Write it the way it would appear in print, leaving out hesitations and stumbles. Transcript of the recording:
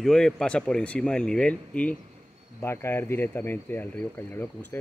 Llueve, pasa por encima del nivel y va a caer directamente al río Cañaveralejo. Como ustedes